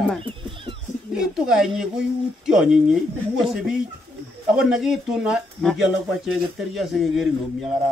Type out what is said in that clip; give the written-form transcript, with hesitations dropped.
Kitu kainyi ko yu tiony inye, kuwose biich. Akot nekitun makiale kwa cheket terio sikekerin omi.